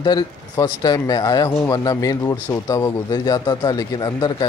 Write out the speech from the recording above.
अंदर first time मैं आया हूँ, वरना मेन रोड से होता हुआ गुजर जाता था, लेकिन अंदर का।